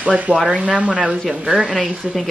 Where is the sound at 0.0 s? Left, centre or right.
Right.